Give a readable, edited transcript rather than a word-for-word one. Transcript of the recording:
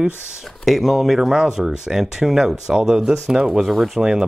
8mm Mausers and two notes, although this note was originally in the